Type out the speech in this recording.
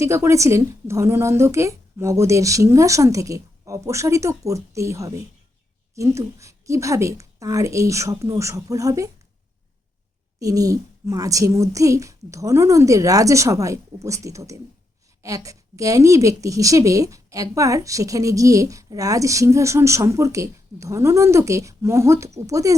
প্রতিজ্ঞা করেছিলেন ধননন্দকে মগধের সিংহাসন থেকে অপসারিত করতেই হবে। কিন্তু কিভাবে তার এই স্বপ্ন সফল হবে? তিনি মাঝে মধ্যেই ধননন্দের রাজসভায় উপস্থিত হতেন। এক জ্ঞানী ব্যক্তি হিসেবে একবার সেখানে গিয়ে রাজ সিংহাসন সম্পর্কে ধননন্দকে মহৎ উপদেশ।